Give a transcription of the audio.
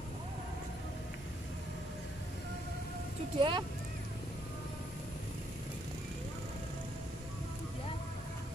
Sudah.